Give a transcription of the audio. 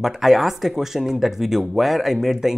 But I asked a question in that video where I made the